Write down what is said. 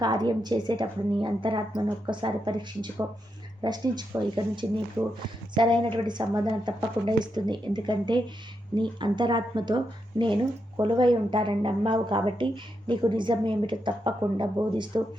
కార్యం చేసేటప్పుడు నీ అంతరాత్మను ఒక్కసారి పరీక్షించుకో, ప్రశ్నించుకో. ఇక నుంచి నీకు సరైనటువంటి సమాధానం తప్పకుండా ఇస్తుంది. ఎందుకంటే నీ అంతరాత్మతో నేను కొలువై ఉంటానని నమ్మావు కాబట్టి నీకు నిజం ఏమిటో తప్పకుండా బోధిస్తూ.